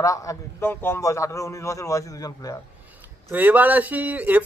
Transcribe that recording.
একদম কম বয়স, 18-19 বছর বয়সী দুজন প্লেয়ার। তো এবার আসি।